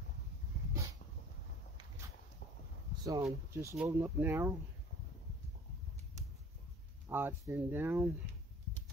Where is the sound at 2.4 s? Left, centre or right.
Left.